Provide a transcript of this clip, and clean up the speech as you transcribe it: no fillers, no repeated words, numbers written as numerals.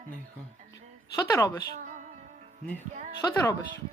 Не хочу. Що ти робиш? Не. Що ти робиш?